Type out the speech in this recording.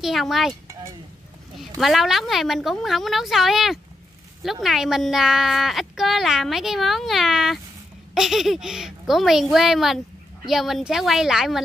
Chị Hồng ơi. Mà lâu lắm thì mình cũng không có nấu xôi ha. Lúc này mình ít có làm mấy cái món của miền quê mình. Giờ mình sẽ quay lại mình.